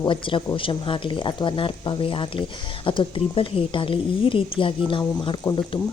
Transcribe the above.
ವಜ್ರಕೋಶಂ ಆಗಲಿ ಅಥವಾ ನರ್ಪವೇ ಆಗಲಿ ಅಥವಾ 888 ಆಗಲಿ, ಈ ರೀತಿಯಾಗಿ ನಾವು ಮಾಡಿಕೊಂಡು ತುಂಬ.